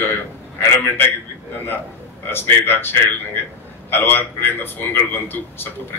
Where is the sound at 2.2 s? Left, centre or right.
Left.